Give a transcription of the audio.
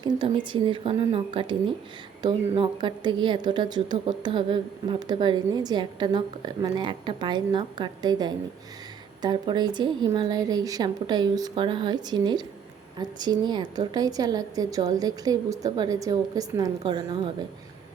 কিন্তু আমি চিনির কোনো নখ কাটিনি। তো নখ কাটতে গিয়ে এতটা যুদ্ধ করতে হবে ভাবতে পারিনি যে একটা নখ মানে একটা পায়ের নখ কাটতেই দেয়নি। তারপরে এই যে হিমালয়ের এই শ্যাম্পুটা ইউজ করা হয় চিনির। আর চিনি এতটাই চালাক যে জল দেখলেই বুঝতে পারে যে ওকে স্নান করানো হবে।